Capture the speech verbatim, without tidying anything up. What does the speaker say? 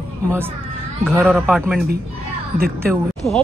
मस्त घर और अपार्टमेंट भी दिखते हुए। तो।